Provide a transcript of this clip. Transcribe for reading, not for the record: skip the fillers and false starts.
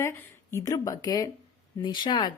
ಇದ್ರ ಬಗ್ಗೆ ನಿಶಾ.